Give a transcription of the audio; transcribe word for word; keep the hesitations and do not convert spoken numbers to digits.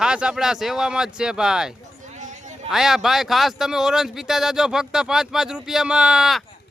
ખાસ આપણા સેવામાં જ છે ભાઈ. આયા ભાઈ, ખાસ તમે ઓરેન્જ પીતા જાજો ફક્ત પાંચ પાંચ રૂપિયામાં.